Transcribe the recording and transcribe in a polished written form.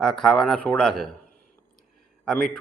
આ ખાવાના સોડા છે. આ મીઠું.